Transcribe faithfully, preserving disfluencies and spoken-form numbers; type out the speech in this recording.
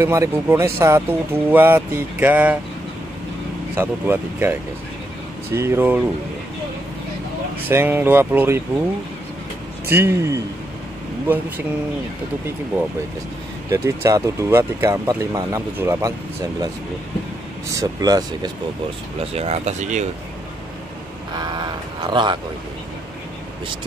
lima ribu Pro ini satu dua tiga, satu dua tiga ya guys. Jirolu. Sing dua puluh ribu Ji. Mbah, itu sing tutupi iki mbok apa ya guys. Jadi satu dua tiga empat lima enam tujuh delapan sembilan sepuluh sebelas ya guys, bobor sebelas. Yang atas iki arah aku iki. Wis.